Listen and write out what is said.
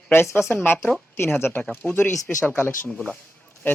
Price পাচ্ছেন মাত্র 3000 টাকা। পুজোর স্পেশাল কালেকশনগুলো।